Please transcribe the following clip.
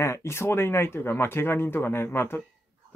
いそうでいないというか、まあ、怪我人とかね、まあ、